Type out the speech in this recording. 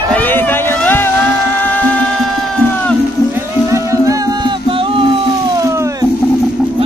¡Feliz Año Nuevo! ¡Feliz Año Nuevo, Paul!